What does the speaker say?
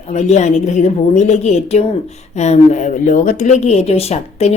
വലിയ അനുഗ്രഹം. ഇത് ഭൂമിയിലേക്ക് ഏറ്റവും ലോകത്തിലേക്ക് ഏറ്റവും ശക്തനും.